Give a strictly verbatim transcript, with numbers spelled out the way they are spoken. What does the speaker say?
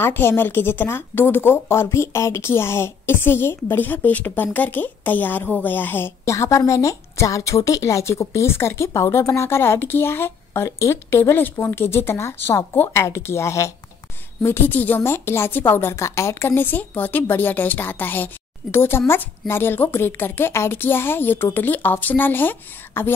आठ M L के जितना दूध को और भी ऐड किया है। इससे ये बढ़िया पेस्ट बन करके तैयार हो गया है। यहाँ पर मैंने चार छोटे इलायची को पीस करके पाउडर बनाकर ऐड किया है और एक टेबल स्पून के जितना सौंफ को ऐड किया है। मीठी चीजों में इलायची पाउडर का ऐड करने से बहुत ही बढ़िया टेस्ट आता है। दो चम्मच नारियल को ग्रेट करके ऐड किया है, ये टोटली ऑप्शनल है। अब।